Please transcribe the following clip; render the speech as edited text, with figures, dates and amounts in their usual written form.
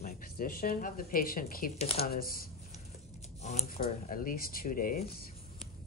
My position. Have the patient keep this on for at least 2 days.